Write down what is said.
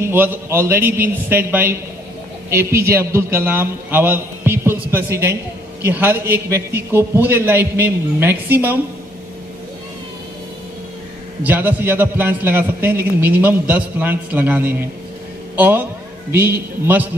Was already been said by APJ Abdul Kalam, our people's president, कि हर एक व्यक्ति को पूरे लाइफ में मैक्सिमम ज्यादा से ज्यादा प्लांट्स लगा सकते हैं, लेकिन मिनिमम 10 प्लांट्स लगाने हैं। और we must.